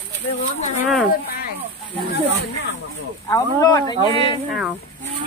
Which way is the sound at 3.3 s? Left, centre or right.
Centre.